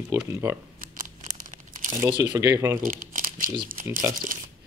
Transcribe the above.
Important part. And also it's for Gigachronicle, which is fantastic.